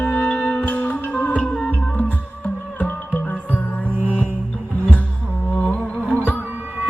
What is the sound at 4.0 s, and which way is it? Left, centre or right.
Music, right.